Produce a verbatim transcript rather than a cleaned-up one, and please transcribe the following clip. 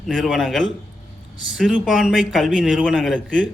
நிறுவனங்கள் சிறுபான்மை கல்வி நிறுவனங்களுக்கு.